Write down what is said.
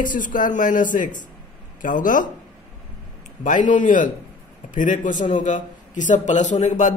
X square minus x क्या होगा? Binomial. फिर एक क्वेश्चन होगा कि सब प्लस होने के बाद।